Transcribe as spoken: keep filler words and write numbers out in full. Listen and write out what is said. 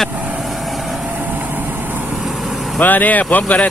เมื่อนี้ผมก็ได้